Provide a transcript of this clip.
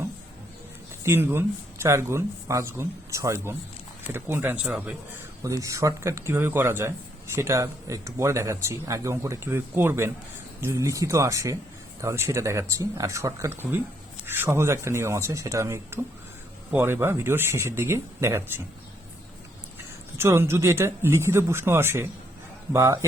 3 গুণ, 4 গুণ, 5 গুণ, 6 গুণ, সেটা কোনটা অ্যান্সার হবে? ওদের শর্টকাট কিভাবে করা যায় সেটা একটু পরে দেখাচ্ছি। আগে অঙ্কটা কিভাবে করবেন, যদি লিখিত আসে তাহলে সেটা দেখাচ্ছি। আর শর্টকাট খুবই সহজ একটা নিয়ম আছে, সেটা আমি একটু পরে বা ভিডিওর শেষের দিকে দেখাচ্ছি। চলুন, যদি এটা লিখিত প্রশ্ন আসে বা।